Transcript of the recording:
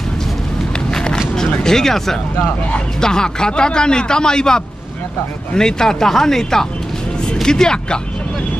हे घ्या सर, 10. खाता का नेता माई बाप? नेता. 10 नेता. किती अक्का?